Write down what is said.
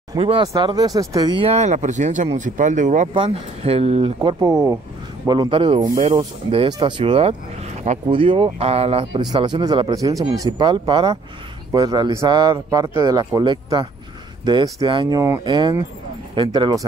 Muy buenas tardes. Este día en la Presidencia Municipal de Uruapan, el Cuerpo Voluntario de Bomberos de esta ciudad acudió a las instalaciones de la Presidencia Municipal para pues realizar parte de la colecta de este año entre los